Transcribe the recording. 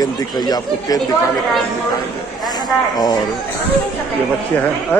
दिख रही है आपको, ट्रेन दिखाने पर हम दिखाएंगे। और ये बच्चे हैं।